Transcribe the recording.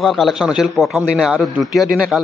টকাৰ কালেকশ্যন হৈছিল প্ৰথম দিনা আৰু দ্বিতীয় দিনে।